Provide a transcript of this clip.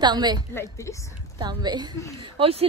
També. Like this? També. Hoy sí.